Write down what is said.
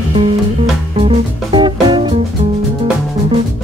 (no speech)